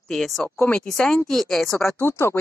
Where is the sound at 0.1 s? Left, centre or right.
Centre.